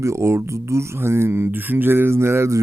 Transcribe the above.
Bir ordudur. Hani düşünceleriniz nelerdir?